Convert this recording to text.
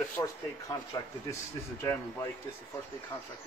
The first big contract that this is a German bike, this is the first big contract.